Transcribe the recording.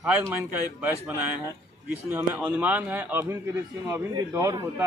Fire man का एक batch बनाए हैं, जिसमें हमें अनुमान है अभी के दृष्टि में अभी भी दौड़ होता।